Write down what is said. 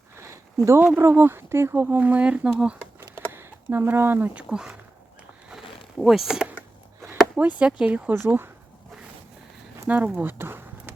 Доброго, тихого, мирного нам раночку. Ось як я і ходжу на роботу.